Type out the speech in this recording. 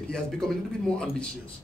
He has become a little bit more ambitious.